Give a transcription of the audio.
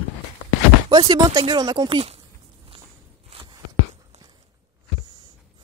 Ouais, c'est bon, ta gueule, on a compris.